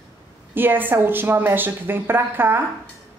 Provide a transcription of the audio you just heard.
E essa última mecha que vem pra cá,